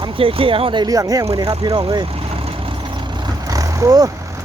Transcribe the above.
3KK เฮาได้เรื่องแห้งมือนี้ครับพี่น้องเอ้ย โอ้